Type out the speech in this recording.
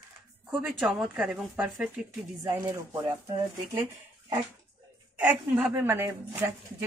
খুবই চমৎকার এবং পারফেক্ট একটি ডিজাইনের উপরে আপনারা দেখলে একভাবে মানে।